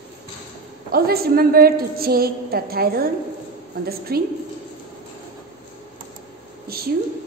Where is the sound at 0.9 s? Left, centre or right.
Right.